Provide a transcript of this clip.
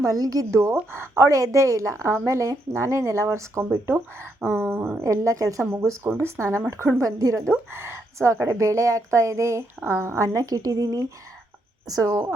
ಮಲಗಿದ್ದು, ಅವಳು ಎದ್ದೇ ಇಲ್ಲ. ಆಮೇಲೆ ನಾನೇ ನೆಲ ಒರೆಸ್ಕೊಂಬಿಟ್ಟು ಎಲ್ಲ ಕೆಲಸ ಮುಗಿಸ್ಕೊಂಡು ಸ್ನಾನ ಮಾಡ್ಕೊಂಡು ಬಂದಿರೋದು. ಸೊ ಆ ಕಡೆ ಬೇಳೆ ಆಗ್ತಾಯಿದೆ, ಅನ್ನಕ್ಕೆ ಇಟ್ಟಿದ್ದೀನಿ. ಸೊ.